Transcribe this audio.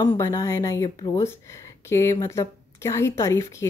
बना है ना ये ब्रोस्ट कि मतलब क्या ही तारीफ़ की।